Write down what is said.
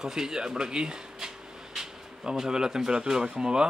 Cosillas por aquí. Vamos a ver la temperatura, a ver cómo va.